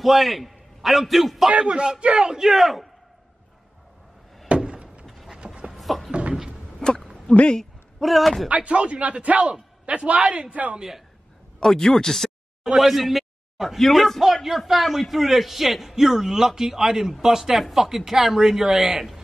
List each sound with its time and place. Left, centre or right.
0.0 s a man's voice: centre
1.5 s speech: right
2.5 s speech: centre
4.6 s a sound: centre
5.0 s a sound: centre
6.8 s a sound: centre
7.3 s speech: left
8.0 s a man's voice: centre
8.5 s a man's voice: right
10.8 s speech: centre
11.6 s speech: centre
12.7 s speech: centre